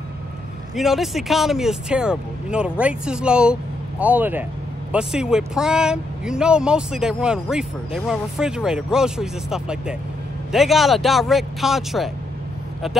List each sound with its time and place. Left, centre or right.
0.7 s speech: centre